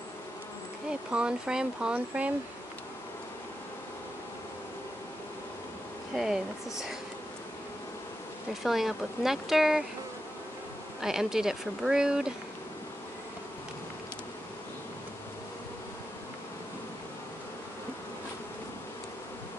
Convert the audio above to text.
Okay, pollen frame, pollen frame. Okay, this is... They're filling up with nectar. I emptied it for brood.